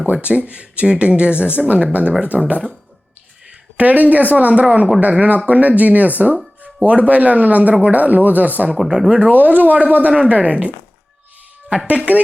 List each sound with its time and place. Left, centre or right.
0.0 s speech: right
3.8 s speech: right
8.7 s speech: centre
9.0 s speech: centre
9.3 s speech: right
11.9 s speech: right